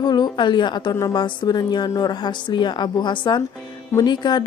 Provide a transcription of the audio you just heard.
Dahulu, Alia atau nama sebenarnya Nur Haslia Abu Hassan menikah